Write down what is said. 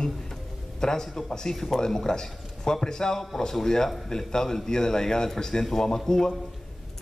Un tránsito pacífico a la democracia. Fue apresado por la seguridad del Estado el día de la llegada del presidente Obama a Cuba.